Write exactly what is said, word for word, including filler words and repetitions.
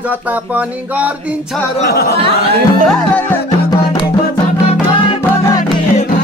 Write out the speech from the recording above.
जता पनि गरिदिन्छ र।